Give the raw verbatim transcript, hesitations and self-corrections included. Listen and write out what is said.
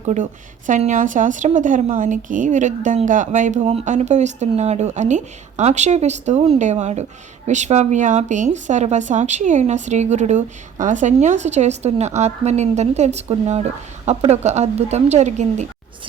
సన్యాసాశ్రమ ధర్మానికి విరుద్ధంగా వైభవం అనుభవిస్తున్నాడు అని ఆక్షేపిస్తూ ఉండేవాడు. విశ్వవ్యాపి సర్వసాక్షి అయిన శ్రీగురుడు ఆ సన్యాసి చేస్తున్న ఆత్మనిందను తెలుసుకున్నాడు. అప్పుడొక అద్భుతం జరిగింది.